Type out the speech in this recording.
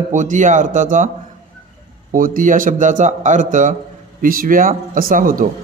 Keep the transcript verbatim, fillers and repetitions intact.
पोती या अर्थाचा पोती या शब्दाचा अर्थ पिशव्या असा होतो.